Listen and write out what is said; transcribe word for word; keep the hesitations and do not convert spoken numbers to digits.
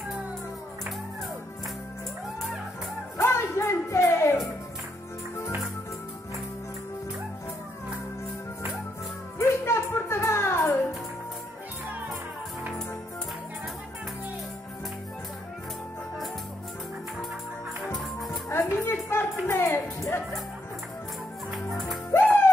Oh, gente! Isto é Portugal! A minhas partners!